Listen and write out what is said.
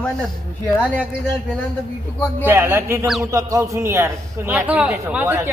મને શેડા નીકળી જાય, પેલા તો બીટું કોક નીકળી. પહેલાથી તો હું તો કહું છું ને યાર કે નીકળી જશે.